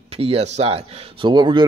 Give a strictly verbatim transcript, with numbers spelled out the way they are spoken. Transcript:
P S I. So what we're gonna